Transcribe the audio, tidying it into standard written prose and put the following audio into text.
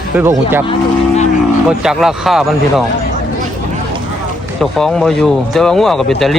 ไปบ่ฮู้จัก บ่จักราคามันพี่น้อง เจ้าของบ่อยู่ แต่ว่างัวก็เป็นตา